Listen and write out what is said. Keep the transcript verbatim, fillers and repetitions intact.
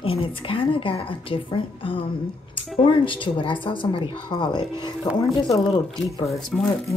And it's kind of got a different um, orange to it. I saw somebody haul it. The orange is a little deeper. It's more, you